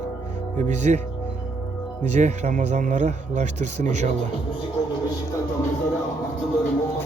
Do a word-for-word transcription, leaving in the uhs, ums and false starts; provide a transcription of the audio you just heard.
Ve bizi nice Ramazanlara ulaştırsın inşallah.